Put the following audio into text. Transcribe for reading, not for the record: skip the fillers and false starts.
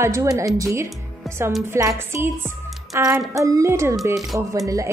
Kaju and anjeer, some flax seeds, and a little bit of vanilla